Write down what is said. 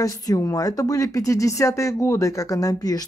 Костюма. Это были 50-е годы, как она пишет.